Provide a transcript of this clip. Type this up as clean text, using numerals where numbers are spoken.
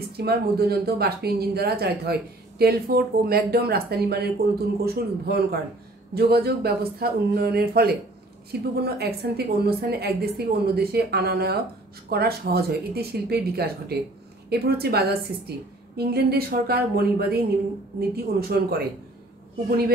Steamer, মুদ্রণযন্ত্র, বাষ্প engine দ্বারা চালিত হয়। টেলফোর্ড ও ম্যাকডম রাস্তা নির্মাণের নতুন কৌশল উদ্ভাবন করেন। যোগাযোগ ব্যবস্থা উন্নয়নের ফলে শিল্পপণ্য এক স্থান থেকে অন্য স্থানে, এক দেশ থেকে অন্য দেশে আনা নেওয়া করা সহজ হয়। এতে শিল্পের বিকাশ ঘটে। এরপর হচ্ছে বাজার সৃষ্টি। ইংল্যান্ডের সরকার মণিবাদী নীতি অনুসরণ করে। উপনিবেশ।